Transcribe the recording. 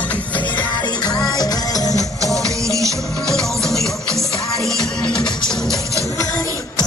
Ferrari. Qay birini olib berishim lozim yoki sari.